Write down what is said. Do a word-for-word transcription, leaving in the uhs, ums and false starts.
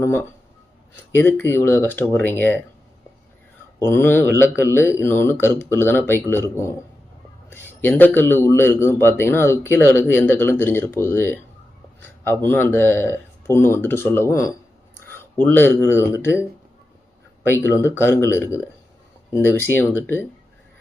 எதுக்கு இவ்வளோ கஷ்டப்படுறீங்க? ஒன்று வெள்ளைக்கல், இன்னொன்று கருப்பு கல் தானே பைக்குள்ளே இருக்கும். எந்த கல் உள்ளே இருக்குதுன்னு பார்த்தீங்கன்னா அது கீழே கிடக்கு, எந்த கல்லுன்னு தெரிஞ்சிட போகுது அப்படின்னு அந்த பொண்ணு வந்துட்டு சொல்லவும், உள்ளே இருக்கிறது வந்துட்டு பைக்கில் வந்து கருங்கல் இருக்குது. இந்த விஷயம் வந்துட்டு.